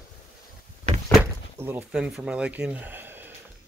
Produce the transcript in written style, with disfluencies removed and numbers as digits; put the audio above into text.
A little thin for my liking.